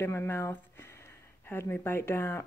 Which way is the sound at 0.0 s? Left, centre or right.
Left.